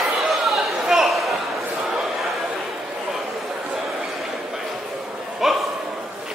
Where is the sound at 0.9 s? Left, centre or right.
Centre.